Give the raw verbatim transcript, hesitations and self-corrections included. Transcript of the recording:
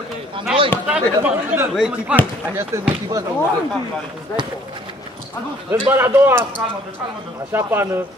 Băi, Tipi, așa sunteți motivați la un Dă-ți bara a doua. Așa, pană.